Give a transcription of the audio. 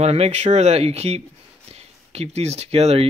Want to make sure that you keep these together.